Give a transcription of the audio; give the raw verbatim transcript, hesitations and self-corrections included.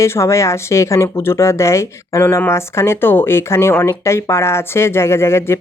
সবাই আসে, এখানে পুজোটা দেয়, কেননা মাঝখানে তো এখানে অনেকটাই পাড়া আছে, জায়গা জায়গায় যে।